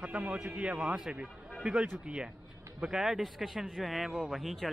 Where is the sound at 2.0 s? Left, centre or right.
Centre.